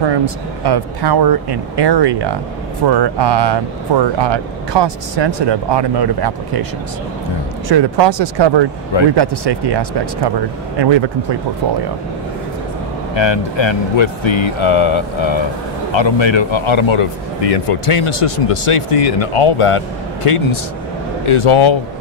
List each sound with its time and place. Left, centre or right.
0.0 s speech: right
7.6 s speech: right
13.1 s a man's voice: left